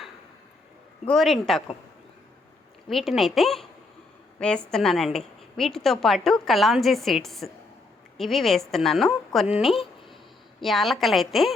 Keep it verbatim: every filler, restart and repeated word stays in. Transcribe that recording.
గోరింటాకు వీటినైతే వేస్తున్నానండి. వీటితో పాటు కలాంజీ సీడ్స్ ఇవి వేస్తున్నాను. కొన్ని యాలకలైతే.